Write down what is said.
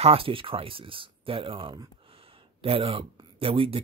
Hostage crisis that the